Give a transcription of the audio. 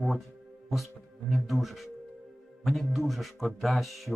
Коді, господи, мені дуже шкода. Мені дуже шкода, що.